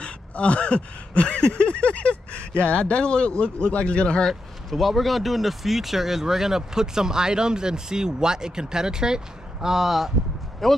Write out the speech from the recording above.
Yeah, that definitely look like it's gonna hurt. So what we're gonna do in the future is we're gonna put some items and see what it can penetrate. It was